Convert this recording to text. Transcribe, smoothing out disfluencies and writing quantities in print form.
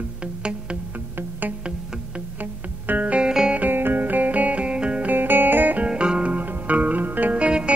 (no speech)